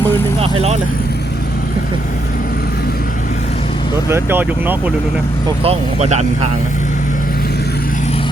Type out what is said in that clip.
10,000ก็เอาให้รอดเลย รถเหลือจออยู่ข้างนอกคนเลยนู้นนะเขาซ่องมาดันทางนะ